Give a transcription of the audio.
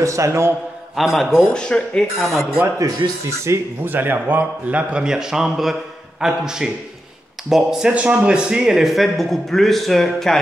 Le salon à ma gauche et à ma droite, juste ici, vous allez avoir la première chambre à coucher. Bon, cette chambre-ci, elle est faite beaucoup plus carrée.